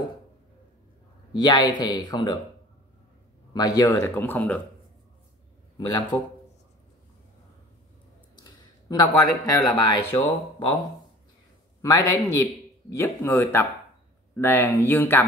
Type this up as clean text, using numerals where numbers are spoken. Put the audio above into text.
Giây thì không được, mà giờ thì cũng không được. 15 phút. Chúng ta qua tiếp theo là bài số 4. Máy đếm nhịp giúp người tập đàn dương cầm.